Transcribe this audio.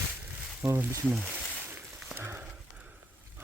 미친놈.